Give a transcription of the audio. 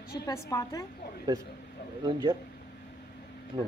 Și pe spate? Pe înger? Nu.